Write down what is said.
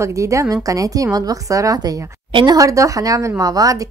جديدة من قناتي مطبخ سارة عطية. النهاردة هنعمل مع بعض.